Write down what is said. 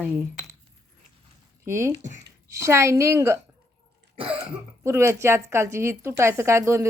ही shining पूर्व्याची आजकालची ही तुटायचं काय 2.